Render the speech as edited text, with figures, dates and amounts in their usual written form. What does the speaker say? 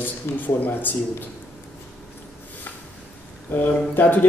Az információt. Tehát ugye